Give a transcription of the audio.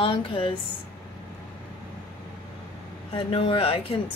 Because I had nowhere, I couldn't